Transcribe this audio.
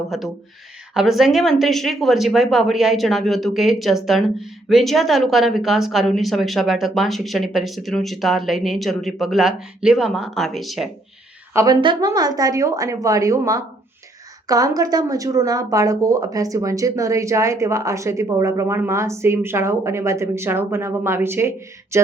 હતું. આ પ્રસંગે મંત્રી શ્રી કુંવરજીભાઈ બાવળિયાએ જણાવ્યું હતું કે જસદણ વિંછિયા તાલુકાના વિકાસ કાર્યોની સમીક્ષા બેઠકમાં શિક્ષણની પરિસ્થિતિનો ચિતાર લઈને જરૂરી પગલાં લેવામાં આવે છે. આ પંથકમાં માલધારીઓ અને વાડીઓમાં કામ કરતા મજૂરોના બાળકો અભ્યાસથી વંચિત ન રહી જાય તેવા આશયથી બહોળા પ્રમાણમાં સીમ શાળાઓ અને માધ્યમિક શાળાઓ બનાવવામાં આવી છે.